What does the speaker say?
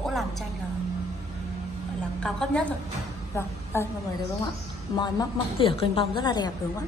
Làm tranh là cao cấp nhất rồi. Vâng, đây mọi người thấy không ạ? Moi móc móc tỉa kênh bong rất là đẹp đúng không ạ?